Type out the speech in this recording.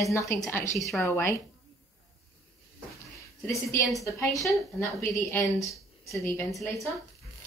There's nothing to actually throw away. So this is the end to the patient, and that will be the end to the ventilator.